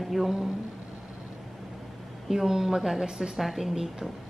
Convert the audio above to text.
Yung magagastos natin dito.